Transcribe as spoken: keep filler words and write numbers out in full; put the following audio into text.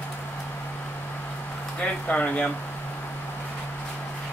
Okay, starting again.